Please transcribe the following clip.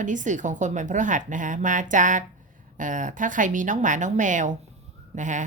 วันนี้สื่อของคนวันพฤหัสนะคะมาจาก ถ้าใครมีน้องหมาน้องแมว นะคะ